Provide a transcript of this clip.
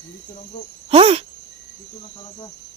Dito lang, bro. Ha? Dito lang talaga.